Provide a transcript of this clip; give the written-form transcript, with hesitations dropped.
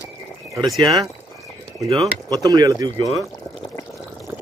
கடைசியாக கொஞ்சம் கொத்தமல்லி இலை தூக்கிக்குவோம்.